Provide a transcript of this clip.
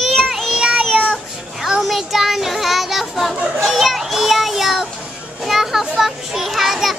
E-I-E-I-O. Old MacDonald had a farm. E-I-E-I-O. Now her farm she had a.